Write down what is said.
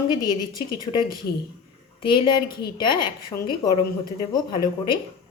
সঙ্গে দিয়ে দিচ্ছি কিছুটা ঘি। তেল আর ঘিটা একসঙ্গে গরম হতে দেবো ভালো করে।